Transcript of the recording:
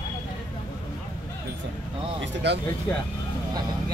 ಇಷ್ಟು.